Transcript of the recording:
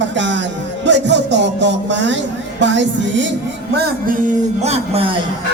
ประการด้วยข้าวตอกดอกไม้บายสีมากมีมากมาย